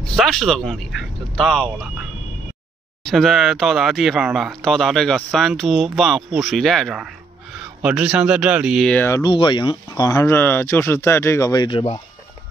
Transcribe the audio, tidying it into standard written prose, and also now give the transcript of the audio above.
30多公里就到了。现在到达地方了，到达这个三都万户水寨这儿。我之前在这里露过营，好像是就是在这个位置吧。